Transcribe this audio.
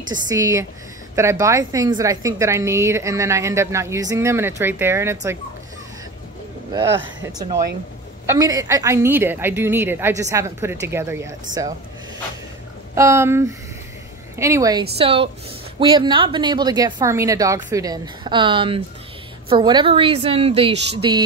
To see that I buy things that I think that I need and then I end up not using them, and it's right there, and it's like, it's annoying. I mean, I need it. I do need it. I just haven't put it together yet. So, anyway, so we have not been able to get Farmina dog food in. For whatever reason, the